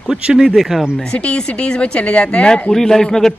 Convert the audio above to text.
कुछ नहीं देखा हमने। सिटीज में चले जाते हैं। मैं पूरी लाइफ में अगर